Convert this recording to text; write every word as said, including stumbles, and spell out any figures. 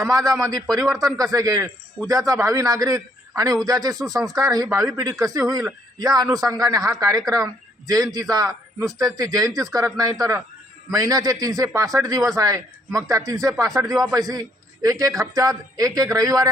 समाजामध्ये परिवर्तन कसे घेईल, उद्याचा भावी नागरिक आणि उद्याचे सुसंस्कार ही भावी पिढी कशी होईल, या अनुषंगाने हा कार्यक्रम जयंतीचा. नुसतेच ते जयंतीच करत नाही, तर महिन्याचे तीनशे पासष्ट दिवस आहे. मग त्या तीनशे पासष्ट दिवसापैकी एक एक हप्त्यात एक एक रविवारी.